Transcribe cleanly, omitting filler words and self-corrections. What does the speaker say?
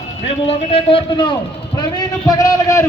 మేము ఒకటే కోరుతున్నాం, ప్రవీణ్ పగడాల గారు.